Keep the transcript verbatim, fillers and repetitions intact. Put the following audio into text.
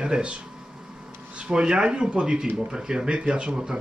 Adesso sfogliagli un po' di timo, perché a me piacciono tantissimo.